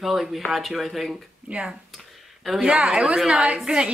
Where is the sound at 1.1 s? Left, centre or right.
Right.